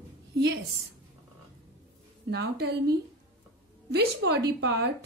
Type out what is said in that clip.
Yes. Now tell me, which body part